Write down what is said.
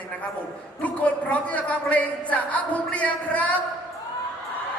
นะครับผม ทุกคนพร้อมที่จะฟังเพลงจากอาภูมิหรือยังครับ